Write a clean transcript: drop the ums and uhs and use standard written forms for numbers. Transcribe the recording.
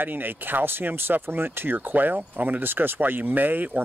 Adding a calcium supplement to your quail. I'm going to discuss why you may or